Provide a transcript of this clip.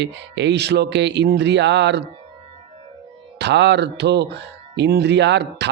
এই শ্লোকে ইন্দ্রিয়ার্থার্থ।